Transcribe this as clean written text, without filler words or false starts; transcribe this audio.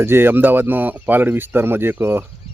જે અમદાવાદમાં પાલડી વિસ્તારમાં જે એક